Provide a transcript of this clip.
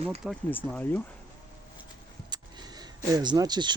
Воно так, не знаю. Значить,